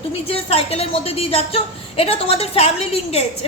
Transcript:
তুমি যে সাইকেলের মধ্যে দিয়ে যাচ্ছ, এটা তোমাদের ফ্যামিলি লিঙ্গেজ।